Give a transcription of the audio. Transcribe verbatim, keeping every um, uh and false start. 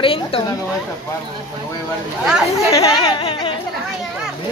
Rington. No lo voy a tapar, me lo voy a llevar.